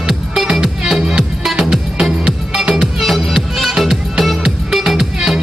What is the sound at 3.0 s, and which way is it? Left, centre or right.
Music, centre.